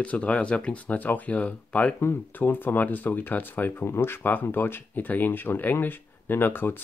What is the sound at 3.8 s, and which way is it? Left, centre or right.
Speech, left.